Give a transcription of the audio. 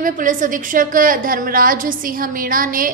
में पुलिस अधीक्षक धर्मराज सिंह मीणा ने